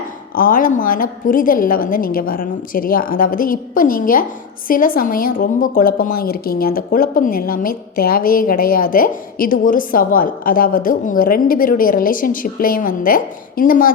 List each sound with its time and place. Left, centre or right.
0.3 s a woman's voice: left